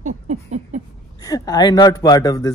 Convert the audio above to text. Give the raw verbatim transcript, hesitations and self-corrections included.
I not part of this.